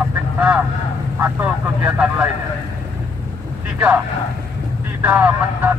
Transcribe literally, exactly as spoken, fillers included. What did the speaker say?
Pesta atau kegiatan lainnya. Tiga, tidak mendatangkan.